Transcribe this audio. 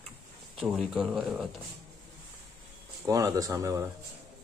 ચોરી કરવા આવ્યા હતા. કોણ હતા સામેવાળા?